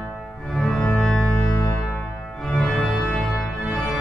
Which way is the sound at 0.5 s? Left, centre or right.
Centre.